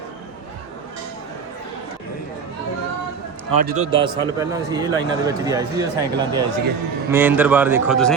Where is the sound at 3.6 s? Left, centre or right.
Centre.